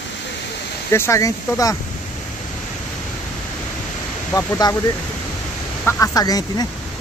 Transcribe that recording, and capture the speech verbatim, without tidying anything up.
Deixa a gente toda... O vapor d'água de... Assa gente, né?